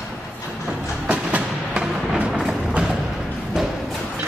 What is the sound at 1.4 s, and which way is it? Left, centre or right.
Music, centre.